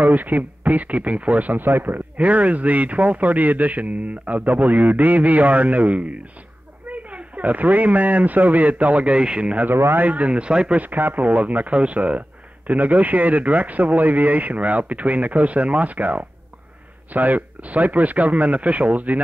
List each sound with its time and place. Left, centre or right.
0.0 s speech: right; by 10.8 s centre
10.8 s speech: right